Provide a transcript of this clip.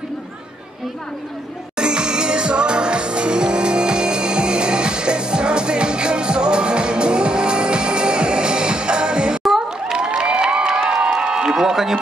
Неплохо, неплохо.